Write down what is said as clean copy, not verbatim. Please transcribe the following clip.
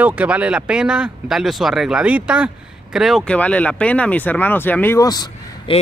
Creo que vale la pena darle su arregladita. Creo que vale la pena, mis hermanos y amigos.